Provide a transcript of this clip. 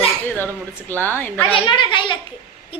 இதோட முடிச்சுக்கலாம். இந்த அது என்னோட டைலாக்.